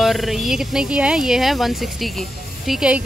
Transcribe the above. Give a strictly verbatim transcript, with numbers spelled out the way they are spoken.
और ये कितने की है? ये है वन सिक्सटी की, ठीक है।